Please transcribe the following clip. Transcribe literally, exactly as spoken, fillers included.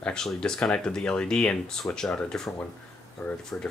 Actually disconnected the L E D and switched out a different one, or for a different.